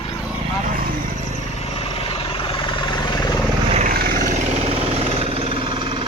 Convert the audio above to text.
(no speech)